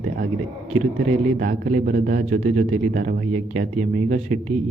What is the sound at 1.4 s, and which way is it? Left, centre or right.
A man's voice, right.